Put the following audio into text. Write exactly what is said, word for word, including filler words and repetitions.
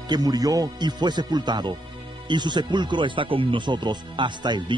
Que murió y fue sepultado, y su sepulcro está con nosotros hasta el día.